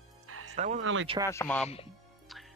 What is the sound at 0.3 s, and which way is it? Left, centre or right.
Music, right.